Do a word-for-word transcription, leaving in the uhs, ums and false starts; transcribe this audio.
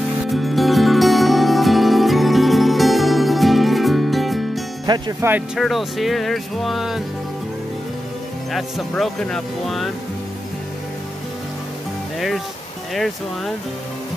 Petrified turtles here. There's one. That's the broken up one. There's, there's one.